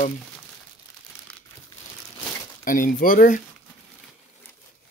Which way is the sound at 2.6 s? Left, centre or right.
Left.